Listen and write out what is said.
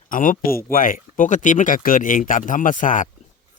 เอามาปลูกไว้ ปกติมันก็เกิดเองตามธรรมชาติ